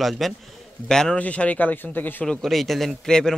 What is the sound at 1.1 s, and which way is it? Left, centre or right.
Speech, left.